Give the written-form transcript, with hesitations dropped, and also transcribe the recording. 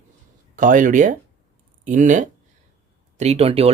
காயிலுடைய இன்னு 320 வோல்ட்.